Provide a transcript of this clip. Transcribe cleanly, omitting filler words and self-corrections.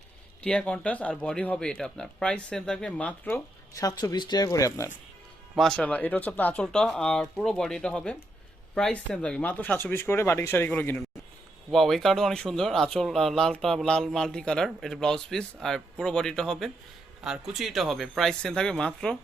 টিয়া কন্ট্রাস্ট আর বডি হবে এটা আপনার। প্রাইস সেম থাকবে মাত্র 720 টাকা করে আপনার। মাশাআল্লাহ, এটা হচ্ছে আপনার আঁচলটা আর পুরো বডি এটা হবে। প্রাইস সেম থাকবে মাত্র 720 করে বাটিক শাড়িগুলো কিনুন। ওয়াও, এই কালারটা অনেক সুন্দর, আঁচল লালটা লাল মাল্টি কালার, এটা ব্লাউজ পিস আর পুরো বডিটা হবে আর কুচিটা হবে। প্রাইস সেম থাকবে মাত্র।